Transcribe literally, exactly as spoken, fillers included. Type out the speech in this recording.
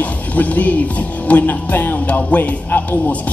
Relieved when I found our ways, I almost.